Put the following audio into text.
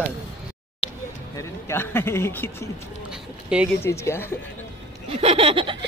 अरे क्या है, एक ही चीज। एक ही चीज क्या?